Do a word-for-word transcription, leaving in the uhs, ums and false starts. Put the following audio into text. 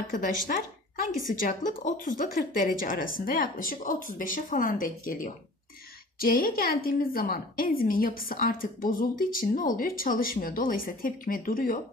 Arkadaşlar hangi sıcaklık? otuz ile kırk derece arasında, yaklaşık otuz beşe falan denk geliyor. C'ye geldiğimiz zaman enzimin yapısı artık bozulduğu için ne oluyor? Çalışmıyor. Dolayısıyla tepkime duruyor.